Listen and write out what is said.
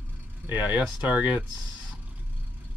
AIS targets.